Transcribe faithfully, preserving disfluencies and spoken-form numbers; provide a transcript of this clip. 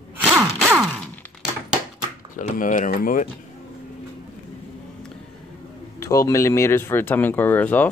So let me go ahead and remove it. twelve millimeters for the timing cover is off.